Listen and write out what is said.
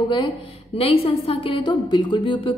हो गए, नई संस्था के लिए तो बिल्कुल भी उपयुक्त।